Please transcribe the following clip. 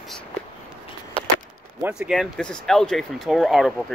Once again, this is LJ from Toro Autobrokers.